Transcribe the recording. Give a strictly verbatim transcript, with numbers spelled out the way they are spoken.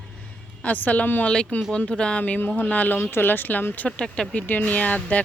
আসসালামু আলাইকুম বন্ধুরা, আমি মোহনা আলম চলে আসলাম ছোট্ট একটা ভিডিও নিয়ে। আর।